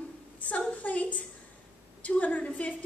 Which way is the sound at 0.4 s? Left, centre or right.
Left.